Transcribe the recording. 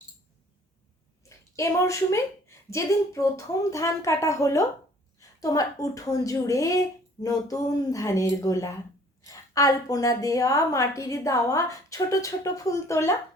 এ মরশুমে যেদিন প্রথম ধান কাটা হলো, তোমার উঠোন জুড়ে নতুন ধানের গোলা, আলপনা দেওয়া মাটির দাওয়া, ছোট ছোট ফুল তোলা।